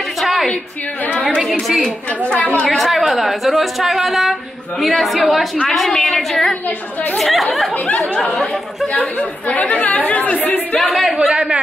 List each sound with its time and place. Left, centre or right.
0.2 s a sound: centre
1.1 s chatter: centre
2.2 s speech: left
2.6 s a woman's voice: centre
9.5 s speech: left
10.8 s a woman's voice: centre
11.3 s a sound: centre